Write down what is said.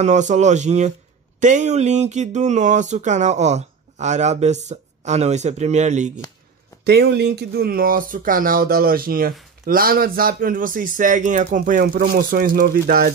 Nossa lojinha. Tem o link do nosso canal, ó, Arábia... Ah, não, esse é Premier League. Tem o link do nosso canal da lojinha lá no WhatsApp, onde vocês seguem e acompanham promoções, novidades.